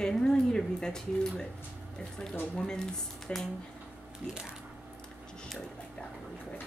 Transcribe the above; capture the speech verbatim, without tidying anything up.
I didn't really need to read that to you, but it's like a woman's thing. Yeah, just show you like that really quick.